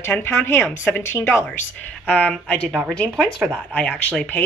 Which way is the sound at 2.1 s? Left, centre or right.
Left.